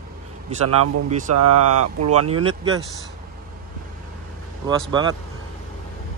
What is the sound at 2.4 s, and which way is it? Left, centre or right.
Speech, centre.